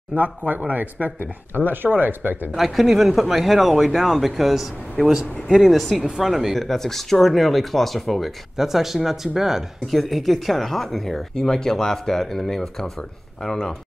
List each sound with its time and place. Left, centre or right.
0.1 s speech: right
2.5 s speech: centre